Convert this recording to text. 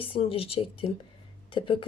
Zincir çektim. Tepe.